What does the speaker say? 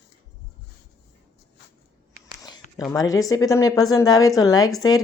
અમારી રેસીપી તમને પસંદ આવે તો લાઇક, શેર.